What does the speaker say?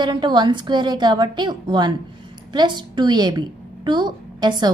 అంటే 1 స్క్వేరే కాబట్టి 1 plus 2ab 2s.